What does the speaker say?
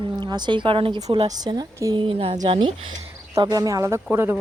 সেই কারণে কি ফুল আসছে না কি না জানি, তবে আমি আলাদা করে দেবো।